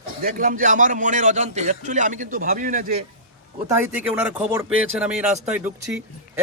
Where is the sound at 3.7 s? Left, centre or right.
Centre.